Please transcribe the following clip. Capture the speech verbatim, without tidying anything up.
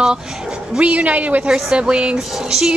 Reunited with her siblings. She